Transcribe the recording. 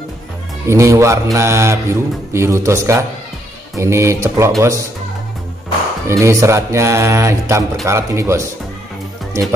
Ini warna biru, biru Tosca. Ini ceplok bos. Ini seratnya hitam berkarat ini bos. Ini.